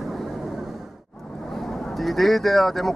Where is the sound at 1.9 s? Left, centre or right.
Centre.